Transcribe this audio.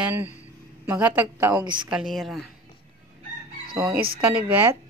Then maghatag ta og eskalera. So ang eskanibet.